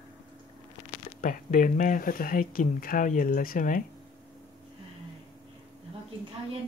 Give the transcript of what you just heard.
8 เดือนแม่ก็จะให้กินข้าวเย็นแล้วใช่ไหม ใช่ แล้วพอกินข้าวเย็น